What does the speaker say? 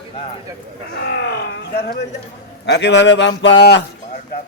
একইভাবে বাম পা।